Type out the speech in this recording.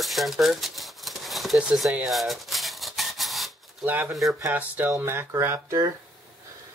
Shrimper. This is a lavender pastel Macraptor.